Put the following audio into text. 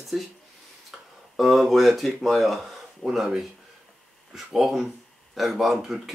Wo Herr Tegtmeier unheimlich gesprochen. Er war ein Püttke.